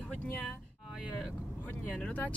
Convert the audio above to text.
Hodně a je hodně nedotáčení.